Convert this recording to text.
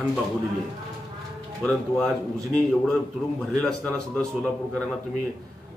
भागवलेली आहे. परंतु आज उजनी एवढं तुडुंब भरलेलं असताना सुद्धा सोलापूरकरांना तुम्ही